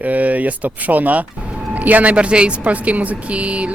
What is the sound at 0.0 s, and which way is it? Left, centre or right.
A woman's voice, right.